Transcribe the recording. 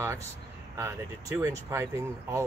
They did 2-inch piping all